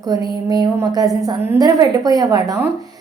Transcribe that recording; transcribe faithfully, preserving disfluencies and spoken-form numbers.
కొని మేము మా కజిన్స్ అందరూ వెళ్ళిపోయేవాళ్ళం.